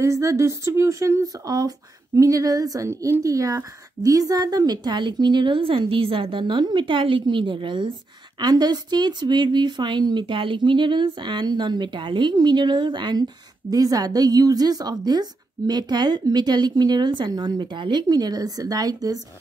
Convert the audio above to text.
Is the distributions of minerals in India. These are the metallic minerals and these are the non-metallic minerals, and the states where we find metallic minerals and non-metallic minerals, and these are the uses of this metallic minerals and non-metallic minerals, like this.